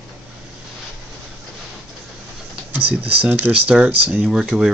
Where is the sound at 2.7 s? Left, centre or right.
Right.